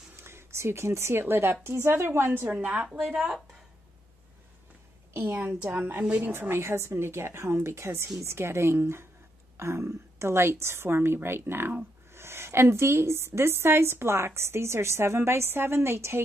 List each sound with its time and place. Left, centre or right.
0.1 s a sound: right
1.2 s a woman's voice: right
2.4 s speech: right
5.1 s a woman's voice: right
6.5 s a woman's voice: right